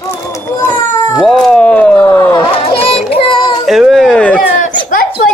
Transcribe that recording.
Wow. Evet. Bak.